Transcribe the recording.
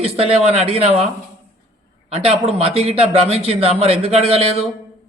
ఇస్తలేవని అడిగినావా? అంటే అప్పుడు మతి గిట్ట భ్రమించిందా? మరి ఎందుకు అడగలేదు?